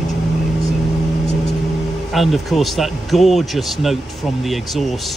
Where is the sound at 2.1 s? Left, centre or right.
Centre.